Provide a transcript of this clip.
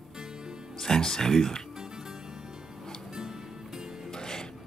Seni seviyor.